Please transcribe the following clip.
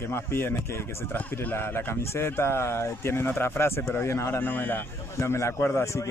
Que más piden es que se transpire la camiseta. Tienen otra frase, pero bien, ahora no me la acuerdo, así que.